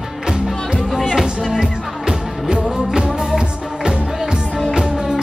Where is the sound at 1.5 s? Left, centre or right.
Right.